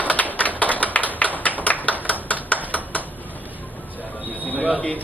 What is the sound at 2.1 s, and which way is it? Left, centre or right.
Hammer, left.